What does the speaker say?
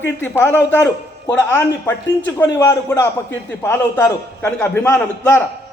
అపకీర్తి పాలవుతారు. ఖురాన్ని పట్టించుకొని వారు కూడా అపకీర్తి పాలవుతారు. కనుక అభిమానం ద్వారా.